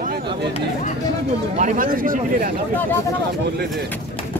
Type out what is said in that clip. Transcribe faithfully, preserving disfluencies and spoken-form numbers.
हमारी बात किसी के लिए रहना। बोल ले।